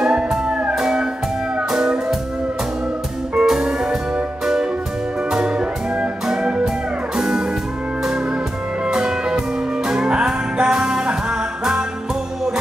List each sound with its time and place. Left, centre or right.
0.0 s music: centre
3.3 s music: centre
5.3 s music: centre
8.9 s music: centre